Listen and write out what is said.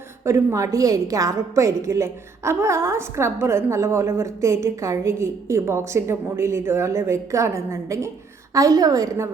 ഒരു മടിയായിരിക്കും, അറുപ്പായിരിക്കും അല്ലേ. അപ്പോൾ ആ സ്ക്രബ്ബർ നല്ലപോലെ വൃത്തിയായിട്ട് കഴുകി ഈ ബോക്സിന്റെ മുകളിൽ ഇതുപോലെ വെക്കുകയാണെന്നുണ്ടെങ്കിൽ അതിൽ വരുന്ന